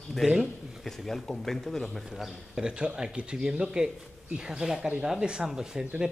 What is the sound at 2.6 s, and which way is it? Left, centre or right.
Speech, centre.